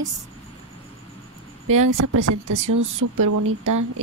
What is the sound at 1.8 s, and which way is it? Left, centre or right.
Speech, right.